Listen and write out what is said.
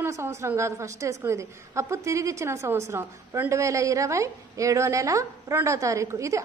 సంవత్సరం కాదు ఫస్ట్ వేసుకునేది, అప్పు తిరిగి ఇచ్చిన సంవత్సరం 2020 7వ నెల 2వ తారీఖు. ఇది.